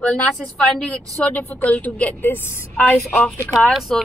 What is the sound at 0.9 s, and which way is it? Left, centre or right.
A woman's voice, left.